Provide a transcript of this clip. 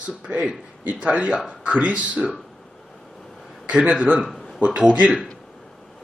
스페인, 이탈리아, 그리스, 걔네들은 뭐 독일.